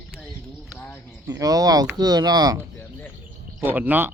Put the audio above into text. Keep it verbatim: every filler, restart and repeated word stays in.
โอ้เว้าคือเนาะ โปวดเนาะ